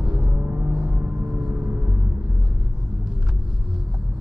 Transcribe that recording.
(no speech)